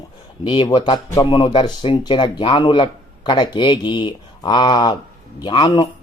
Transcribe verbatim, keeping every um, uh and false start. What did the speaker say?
నీవు తత్వమును దర్శించిన జ్ఞానులక్కడకేగి ఆ జ్ఞాను.